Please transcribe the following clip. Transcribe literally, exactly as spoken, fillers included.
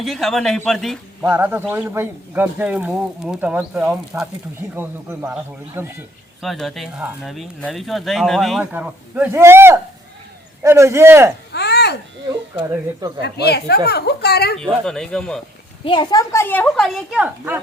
શી ખબર નહીં પડતી. મારા તો છોડીને ભાઈ ગમશે એ. હું હું તમને તો આમ સાચી ઠૂસી કહું છું કે મારા છોડીને ગમશે. શું જોતે? હા. નવી નવી શું જઈ નવી? આવો, આવો કરવા. ડોશી, એ ડોશી, હા. એવું કરે છે તો ઘરમાં ભેંસોમાં શું કરે? એવા તો નહીં ગમે. ભેંસોમાં કરીએ, શું કરીએ કયો? આ.